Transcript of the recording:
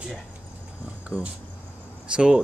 Yeah. Oh, cool. So